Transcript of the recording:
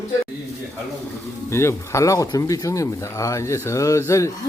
이제 하려고 준비 중입니다. 아, 이제 슬슬.